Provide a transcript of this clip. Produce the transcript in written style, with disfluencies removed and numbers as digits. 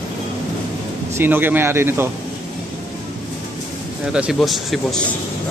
Sino kaya may-ari nito? Ito si boss, si boss.